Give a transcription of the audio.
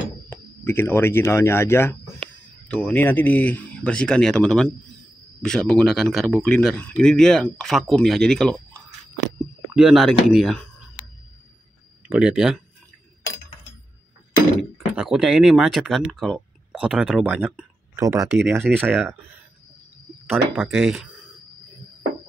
Bikin originalnya aja. Tuh, ini nanti dibersihkan ya teman-teman. Bisa menggunakan karbo cleaner. Ini dia vakum ya. Jadi kalau dia narik ini ya. Coba lihat ya. Takutnya ini macet kan kalau kotornya terlalu banyak. Coba perhatiin ya. Sini saya tarik pakai.